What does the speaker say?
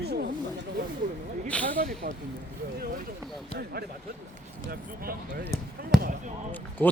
이게 팔발일 것 같은데.